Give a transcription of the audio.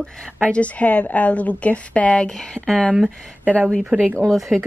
I just have a little gift bag that I'll be putting all of her